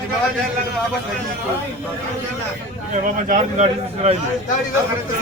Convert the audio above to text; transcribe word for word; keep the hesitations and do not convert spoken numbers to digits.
बाबांची अर्धी गाडी राहिली.